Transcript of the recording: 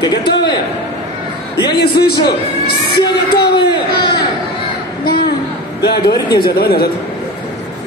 Готовы? Я не слышу! Все готовы? Да. Да, говорить нельзя, давай назад.